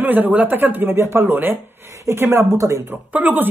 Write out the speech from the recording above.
Mi serve quell'attaccante che mi pia il pallone e che me la butta dentro. Proprio così.